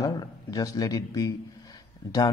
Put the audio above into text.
Just let it be done.